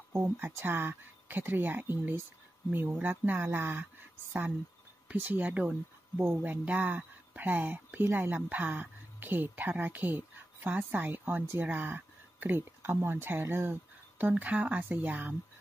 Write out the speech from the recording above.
โอมอัชชา แคทริยา อิงลิช หมิว ลักนาลา ซัน พิชยดล โบแวนด้า แพร พิไลลำภา เขต ธารเขต ฟ้าใส อรจิรา กฤษ อมรชัยฤกษ์ ต้นข้าวอาสยาม